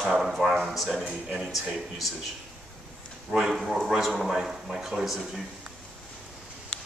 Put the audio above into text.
Cloud environments any tape usage. Roy's one of my colleagues. If you